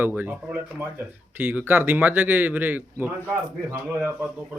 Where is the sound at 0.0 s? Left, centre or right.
Right.